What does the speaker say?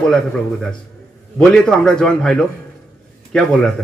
बोल रहा था प्रभु दास? बोलिए तो, हमारा जवान भाई लोग क्या बोल रहा था?